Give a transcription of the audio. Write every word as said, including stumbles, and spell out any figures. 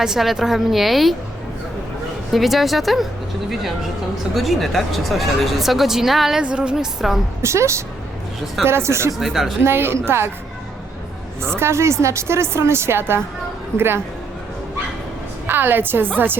Ale trochę mniej. Nie wiedziałeś o tym? Znaczy, no wiedziałem, że tam co godzinę, tak? Czy coś, ale że, Co godzinę, ale z różnych stron. Słyszysz? Że z tamtej Teraz już teraz, najdalszej naj, od nas. Tak. Z każdej jest na cztery strony świata gra. Ale cię zacie.